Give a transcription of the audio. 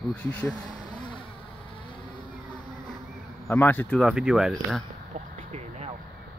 Ooh, she shifts. I managed to do that video edit there. Fucking hell.